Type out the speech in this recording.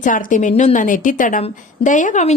ചാർത്തി മിന്നുന്ന നെറ്റിത്തടം, ദയ.